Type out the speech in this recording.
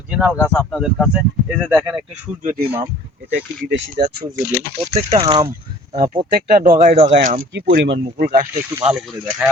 Original গাছ আপনাদের কাছে। এই যে দেখেন একটা সূর্য ডিম আম, এটা একটি বিদেশি জাত সূর্য ডিম। প্রত্যেকটা আম, প্রত্যেকটা ডগায় ডগায় আম, কি পরিমাণ মুকুল। গাছটা একটু ভালো করে দেখায়।